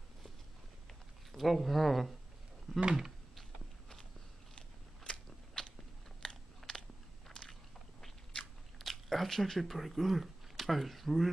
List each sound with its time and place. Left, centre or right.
1.3 s speech: centre
2.8 s speech: centre
4.6 s biting: left
6.2 s computer keyboard: centre
8.7 s speech: centre